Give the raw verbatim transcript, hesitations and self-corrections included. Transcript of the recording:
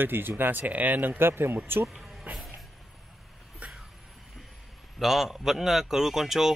Thì chúng ta sẽ nâng cấp thêm một chút. Đó, vẫn cruise control.